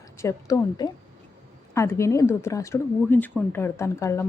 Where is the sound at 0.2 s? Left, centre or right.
Centre.